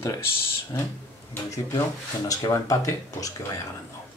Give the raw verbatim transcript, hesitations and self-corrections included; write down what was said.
Tres, ¿eh? En principio, en las que va empate, pues que vaya ganando.